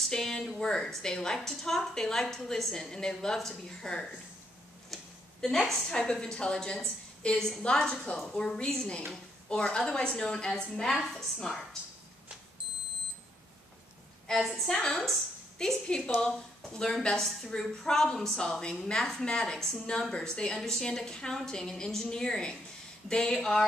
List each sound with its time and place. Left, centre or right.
0.0 s a woman's voice: centre
4.9 s a woman's voice: centre
14.2 s a woman's voice: centre